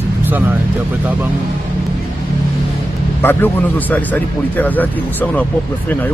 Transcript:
C'est pour ça na interpréta bango. Babiloko nyonso osali, sali producteur aza te, osala na bapropre frais na yo.